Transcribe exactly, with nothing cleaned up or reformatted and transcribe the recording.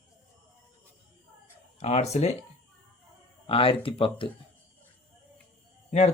ആർട്സിൽ ആയിരത്തി പത്ത്. ഇനി.